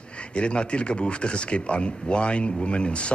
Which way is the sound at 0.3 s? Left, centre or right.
Left.